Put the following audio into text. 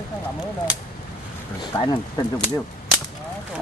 Cái này tận dụng đi.